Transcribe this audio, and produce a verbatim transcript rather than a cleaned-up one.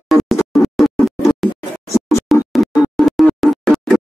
(no speech)